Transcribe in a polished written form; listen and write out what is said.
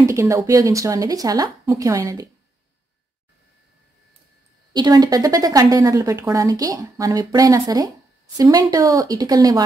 కింద ఉపయోగించడం అనేది చాలా ముఖ్యమైనది. ఇటువంటి పెద్ద పెద్ద కంటైనర్లు పెట్టుకోవడానికి మనం ఎప్పుడైనా సరే సిమెంట్ ఇటుకల్ని.